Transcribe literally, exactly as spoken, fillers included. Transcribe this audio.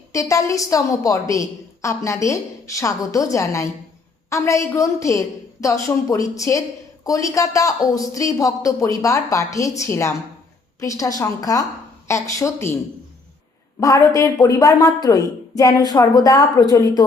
তেতাল্লিশতম পর্বে আপনাদের স্বাগত জানাই। আমরা এই গ্রন্থের দশম পরিচ্ছেদ কলিকাতা ও স্ত্রী ভক্ত পরিবার পাঠে ছিলাম, পৃষ্ঠা সংখ্যা একশো তিন। ভারতের পরিবার মাত্রই যেন সর্বদা প্রচলিত।